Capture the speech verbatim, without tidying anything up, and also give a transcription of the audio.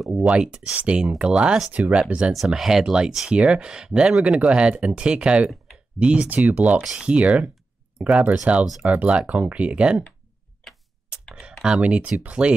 White stained glass to represent some headlights here. Then we're gonna go ahead and take out these two blocks here, grab ourselves our black concrete again, and we need to place